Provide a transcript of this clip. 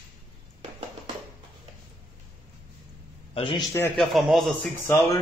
A gente tem aqui a famosa Sig Sauer.